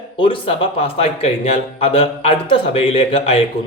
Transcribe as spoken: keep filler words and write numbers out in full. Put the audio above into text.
ഒരു സഭ പാസ്സാക്കി കഴിഞ്ഞാൽ അത് അടുത്ത സഭയിലേക്ക് അയക്കുന്നു.